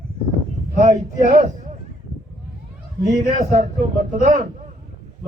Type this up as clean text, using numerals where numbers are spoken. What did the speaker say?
हा इतिहास लिहिण्यासारखं मतदान.